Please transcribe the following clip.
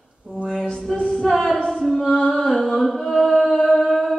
Where's the saddest smile on earth?